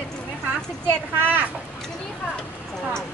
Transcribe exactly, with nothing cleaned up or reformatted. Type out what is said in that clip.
ถูกไหมคะสิบเจ็ดค่ะ ที่นี่ค่ะ ค่ะ